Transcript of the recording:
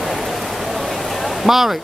Marek。